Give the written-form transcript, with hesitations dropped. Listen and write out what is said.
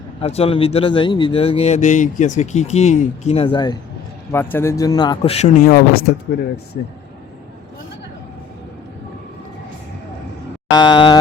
আর চলেন ভিতরে যাই, ভিতরে গিয়ে দেখি কি আজকে কি কি কিনা যায়। বাচ্চাদের জন্য আকর্ষণীয় অবস্থা করে রাখছে।